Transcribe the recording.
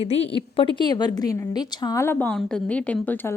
ఇది ఇప్పటికీ ever green అండి. చాలా బాగుంటుంది టెంపుల్. చాలా.